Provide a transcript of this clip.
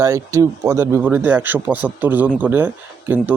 একটি পদের বিপরীতে 175 জন করে কিন্তু।